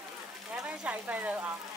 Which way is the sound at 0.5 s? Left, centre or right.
Centre.